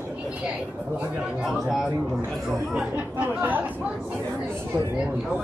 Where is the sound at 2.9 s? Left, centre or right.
Right.